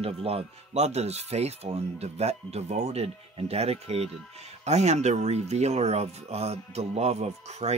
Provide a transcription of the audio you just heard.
Of love, love that is faithful and devoted and dedicated. I am the revealer of the love of Christ.